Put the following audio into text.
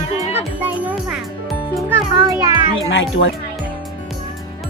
สูงกับไดโนเสาร์สูงกับคอยาว นี่มาอีกตัว